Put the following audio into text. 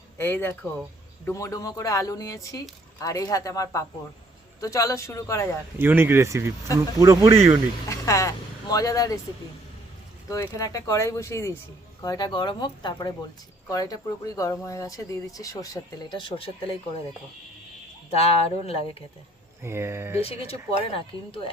এই দেখো, ডুমো ডুমো করে আলু নিয়েছি, আর এই হাতে আমার পাঁপড়। তো চলো শুরু করা যাক। ইউনিক রেসিপি, পুরোপুরি ইউনিক। হ্যাঁ, মজাদার রেসিপি। তো এখানে একটা কড়াই বসিয়ে দিয়েছি, কড়াইটা গরম হোক তারপরে বলছি। কড়াইটা পুরোপুরি গরম হয়ে গেছে, দিয়ে দিচ্ছি সর্ষের তেল। এটা সর্ষের তেলেই করে দেখো, দারুণ লাগে খেতে। বেশি কিছু পড়ে না কিন্তু।